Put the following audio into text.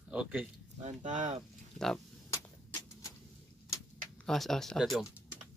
Oke. Mantap. Mantap. Awas, awas, awas. Hati-hati, Om.